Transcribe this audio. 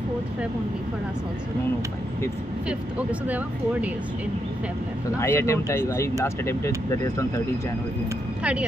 4th Feb only for us also. No, 5th. 5th. Okay, so there were 4 days in Feb left. So I last attempted the test on 30th January. 30th.